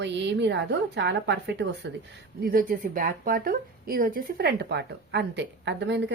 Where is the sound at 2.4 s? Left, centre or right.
Right.